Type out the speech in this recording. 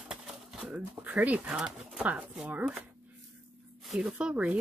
Pretty platform. Beautiful wreath.